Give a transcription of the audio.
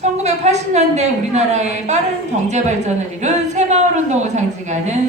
1980년대 우리나라의 빠른 경제 발전을 이룬 새마을운동을 상징하는